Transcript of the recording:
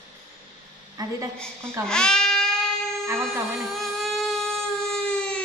À đi đây, con cầm cái này. À con cầm cái này.